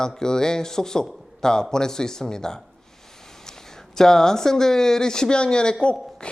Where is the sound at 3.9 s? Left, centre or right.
Centre.